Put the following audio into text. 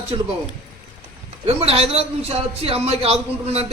వచ్చిండు పాపం. వెంబడి హైదరాబాద్ నుంచి వచ్చి అమ్మాయికి ఆదుకుంటున్నంటే.